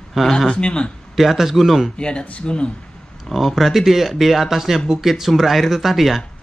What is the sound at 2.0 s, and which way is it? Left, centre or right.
Speech, left.